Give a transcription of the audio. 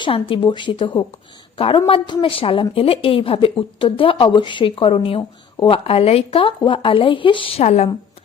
শান্তি বর্ষিত হোক। কারো মাধ্যমে সালাম এলে এইভাবে উত্তর দেওয়া অবশ্যই করণীয়, ওয়া আলাইকা ওয়া আলাইহিস সালাম।